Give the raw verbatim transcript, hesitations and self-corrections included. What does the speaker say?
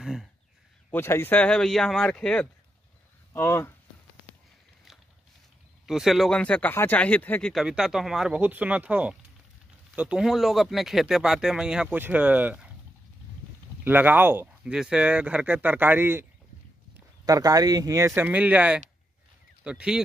कुछ ऐसा है भैया हमार खेत। और तुसे लोगन से कहा चाहित है कि कविता तो हमार बहुत सुनत हो, तो तुहूँ लोग अपने खेते पाते में यहाँ कुछ लगाओ, जैसे घर के तरकारी तरकारी हिये से मिल जाए तो ठीक।